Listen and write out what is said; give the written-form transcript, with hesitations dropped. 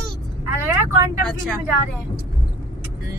लग रहा है क्वांटम फील्ड में जा रहे हैं।